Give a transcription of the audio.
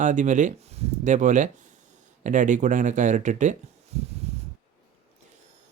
ആദ്യമേൽ ഇതേപോലെ അതിന്റെ അടിയിൽ കൂടെ അങ്ങനെ കയറിട്ടിട്ട്.